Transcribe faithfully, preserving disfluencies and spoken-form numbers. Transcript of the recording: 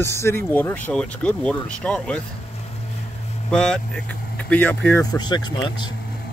City water, so it's good water to start with, but it could be up here for six months.